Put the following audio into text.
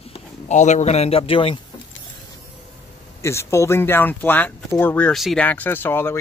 All that we're going to end up doing is folding down flat for rear seat access. So all that we